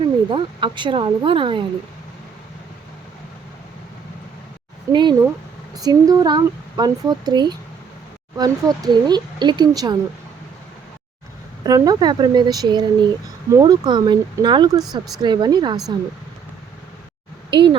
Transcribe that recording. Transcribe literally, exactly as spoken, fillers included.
మీద అక్షరాలుగా రాయాలి. నేను సింధూరామ్ one four three one four త్రీని లిఖించాను. రెండో పేపర్ మీద షేర్ అని, మూడు కామెంట్, నాలుగు సబ్స్క్రైబ్ అని రాశాను. ఈ.